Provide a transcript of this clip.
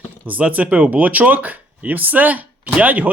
Зацепив блочок і все. 5 годин.